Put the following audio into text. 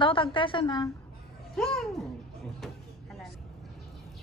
Daw tagtesan ah.